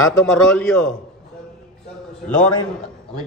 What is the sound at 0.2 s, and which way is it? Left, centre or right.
Speech, centre.